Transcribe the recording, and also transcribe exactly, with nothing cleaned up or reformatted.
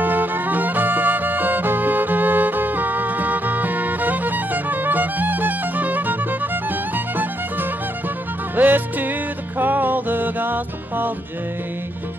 Listen to the call, the gospel call today.